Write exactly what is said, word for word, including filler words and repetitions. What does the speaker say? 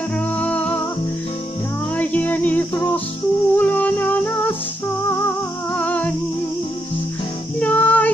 Να γίνει δροσούλα να ανασάνεις, να.